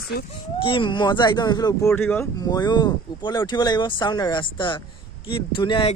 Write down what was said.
কি মজা একদম। এইফালে ওপৰ উঠি গ'ল, ময়ো ওপৰলৈ উঠিব লাগিব। চাওক না ৰাস্তা কি ধুনীয়া।